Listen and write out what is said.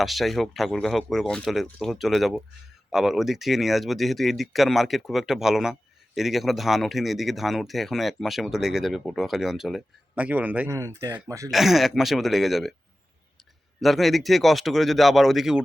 রাজশাহী হোক, ঠাকুরগাঁ হোক, ওইরকম অঞ্চলে কোথাও চলে যাব। আবার ওই দিক থেকে নিয়ে আসবো। যেহেতু এদিককার মার্কেট খুব একটা ভালো না, এদিকে এখনো ধান ওঠেনি, এদিকে ধান উঠতে এখনো এক মাসের মতো লেগে যাবে পটুয়াখালী অঞ্চলে, নাকি বলেন ভাই? এক মাসের। এক মাসের মতো লেগে যাবে। যার কারণে এদিক থেকে কষ্ট করে যদি আবার ওদিকে।